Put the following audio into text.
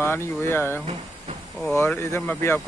UAE आया हूँ और इधर मैं अभी आपको।